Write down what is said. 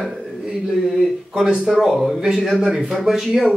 Il colesterolo, invece di andare in farmacia.